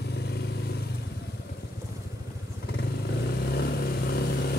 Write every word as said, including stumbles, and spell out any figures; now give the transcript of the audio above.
(no speech)